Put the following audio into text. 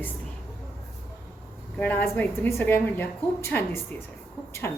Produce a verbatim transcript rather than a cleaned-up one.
दिसते, कारण आज मैत्रिणी सगळ्या म्हणल्या खूप छान दिसते साडी, खूप छान.